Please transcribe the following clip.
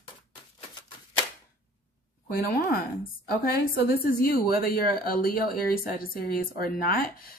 Queen of Wands. Okay, so this is you, whether you're a Leo, Aries, Sagittarius or not.